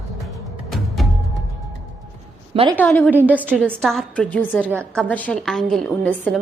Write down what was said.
మన టాలీవుడ్ ఇండస్ట్రీలో స్టార్ ప్రొడ్యూసర్గా కమర్షియల్ యాంగిల్ ఉన్న.